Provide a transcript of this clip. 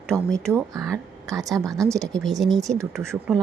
Tomato আর কাঁচা বাদাম যেটাকে ভেজে নিয়েছি, দুটো শুকনো।